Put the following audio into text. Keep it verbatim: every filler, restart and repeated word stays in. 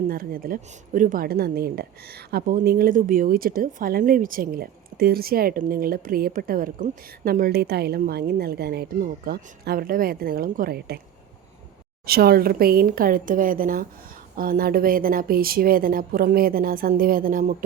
എന്നറിഞ്ഞതിൽ ഒരുപാട് നന്ദിയുണ്ട്. അപ്പോൾ നിങ്ങളിത് ഉപയോഗിച്ചിട്ട് ഫലം ലഭിച്ചെങ്കിൽ തീർച്ചയായിട്ടും നിങ്ങളുടെ പ്രിയപ്പെട്ടവർക്കും നമ്മളുടെ ഈ തൈലം വാങ്ങി നൽകാനായിട്ട് നോക്കുക. അവരുടെ വേദനകളും കുറയട്ടെ. ഷോൾഡർ പെയിൻ, കഴുത്ത് വേദന, നടുവേദന, പേശിവേദന, പുറം വേദന, സന്ധിവേദന, മുട്ട്.